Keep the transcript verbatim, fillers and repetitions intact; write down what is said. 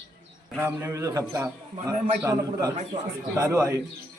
रामनवमीचा सप्ताह हा चालू चालू आहे.